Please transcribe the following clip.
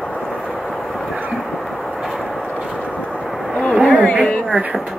Oh, there he is.